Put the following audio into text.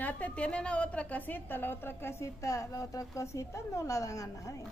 Ya te tienen la otra casita, la otra casita no la dan a nadie.